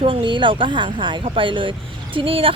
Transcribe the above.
ช่วงนี้เราก็ห่างหายเข้าไปเลย ที่นี่นะ